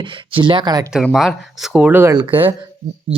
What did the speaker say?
ജില്ലാ കളക്ടർമാർ സ്കൂളുകൾക്ക്.